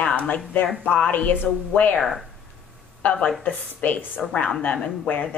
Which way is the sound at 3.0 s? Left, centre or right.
Left.